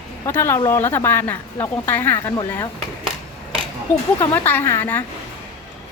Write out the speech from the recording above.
เพราะถ้าเรารอรัฐบาลน่ะ เราคงตายห่ากันหมดแล้ว พูดคำว่าตายห่านะ